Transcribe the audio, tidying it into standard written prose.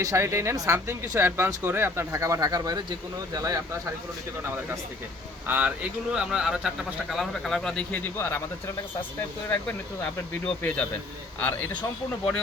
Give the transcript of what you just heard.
এই শাড়িটাই নেন, সামথিং কিছু অ্যাডভান্স করে আপনার ঢাকা বা ঢাকার বাইরে যে কোনো জেলায় আপনার শাড়িগুলো নিতে পারেন আমাদের কাছ থেকে। আর এগুলো আমরা আরও চারটা পাঁচটা কালার হবে, কালারগুলো দেখিয়ে দিব। আর আমাদের চ্যানেলটাকে সাবস্ক্রাইব করে রাখবেন, নতুন আপডেট ভিডিও পেয়ে যাবেন। আর এটা সম্পূর্ণ বডি।